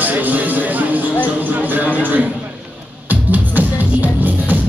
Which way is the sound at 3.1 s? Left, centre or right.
Right.